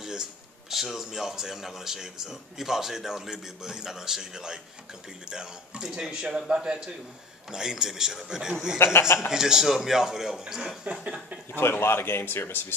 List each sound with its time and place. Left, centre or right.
0.0 s a man's voice: centre
8.7 s a man's voice: left
9.3 s a man's voice: centre
11.6 s a man's voice: left